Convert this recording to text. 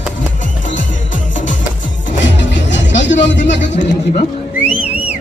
Cultural. Give up.